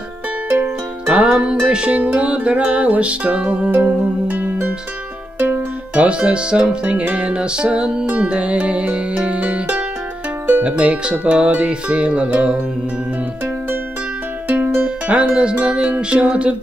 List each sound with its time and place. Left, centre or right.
1.0 s music: right
5.9 s music: right
14.5 s music: right
15.0 s music: right